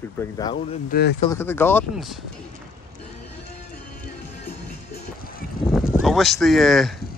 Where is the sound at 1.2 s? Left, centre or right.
Centre.